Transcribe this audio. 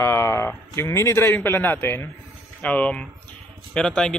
Yung mini driving pala natin, meron tayong